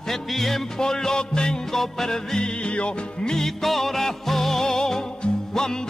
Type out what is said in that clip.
Hace tiempo lo tengo perdido, mi corazón. Cuando